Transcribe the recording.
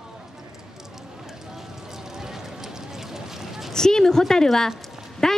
チームホタルは第